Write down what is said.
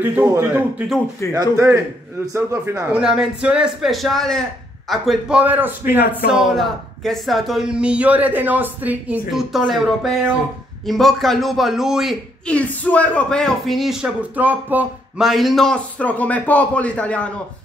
Tutti, tutti, tutti, E a te il saluto finale. Una menzione speciale a quel povero Spinazzola, che è stato il migliore dei nostri in tutto l'europeo. Sì. In bocca al lupo a lui. Il suo europeo finisce purtroppo, ma il nostro come popolo italiano.